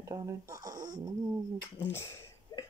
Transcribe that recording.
Darling. Ooh.